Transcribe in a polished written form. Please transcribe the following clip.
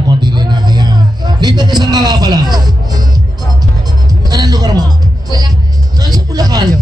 Dili na, ayan. Dito ka saan nga pala? Saan ang lugar mo? Bulacan. Saan sa Bulacan?